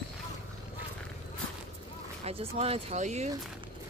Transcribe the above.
I just want to tell you.